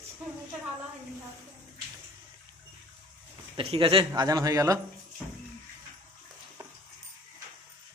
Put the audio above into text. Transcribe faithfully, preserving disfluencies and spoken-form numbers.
এটা ভালো হয়নি। তা ঠিক আছে, আজান হয়ে গেল।